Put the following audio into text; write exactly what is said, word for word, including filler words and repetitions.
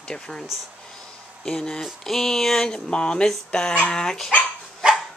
Difference in it. And Mom is back.